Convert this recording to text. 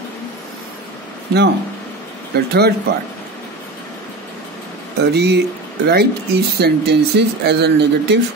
Now, the third part. Rewrite each sentences as a negative.